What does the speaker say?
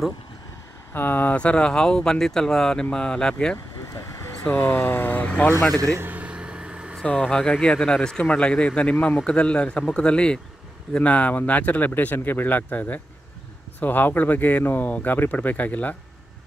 Sir, ಹಾವು ಬಂದಿತ್ತಲ್ವ ನಿಮ್ಮ ಲ್ಯಾಬ್ಗೆ? So ಕಾಲ್ ಮಾಡಿದ್ರಿ. ಸೊ ಹಾಗಾಗಿ ಅದನ್ನು ರೆಸ್ಕ್ಯೂ ಮಾಡಲಾಗಿದೆ. ಇದನ್ನು ನಿಮ್ಮ ಸಮ್ಮುಖದಲ್ಲಿ ಇದನ್ನು ಒಂದು ನ್ಯಾಚುರಲ್ ಹ್ಯಾಬಿಟೇಷನ್ಗೆ ಬಿಡಲಾಗ್ತಾ ಇದೆ. ಸೊ ಹಾವುಗಳ ಬಗ್ಗೆ ಏನು ಗಾಬರಿ ಪಡಬೇಕಾಗಿಲ್ಲ.